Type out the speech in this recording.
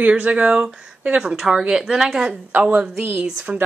Years ago. I think they're from Target. Then I got all of these from